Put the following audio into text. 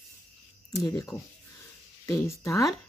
ये देखो तेज़ धार।